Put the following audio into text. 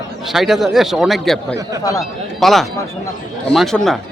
60,000। S, অনেক gap ভাই। পালা মাংস না?